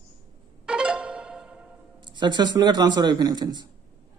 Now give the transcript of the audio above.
సక్సెస్ఫుల్గా ట్రాన్స్ఫర్ అయిపోయినాయి ఫ్రెండ్స్.